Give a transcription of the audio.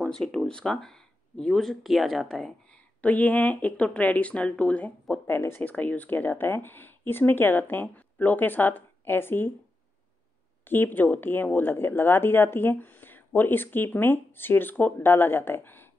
कौन से टूल्स का यूज किया जाता है। तो ये है, एक तो ट्रेडिशनल टूल है, बहुत पहले से इसका यूज़ किया जाता है। इसमें क्या करते हैं, प्लो के साथ ऐसी कीप जो होती है वो लगा दी जाती है और इस कीप में सीड्स को डाला जाता है।